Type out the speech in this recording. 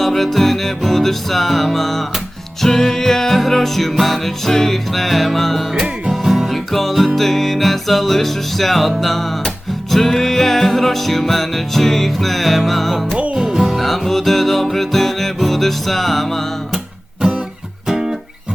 Добре, ти не будеш сама. Чи є гроші в мене, чи їх нема. Ніколи ти не залишишся одна. Чи є гроші в мене, чи їх нема. Нам буде добре, ти не будеш сама.